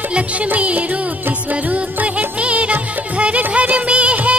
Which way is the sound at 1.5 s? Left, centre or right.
Right.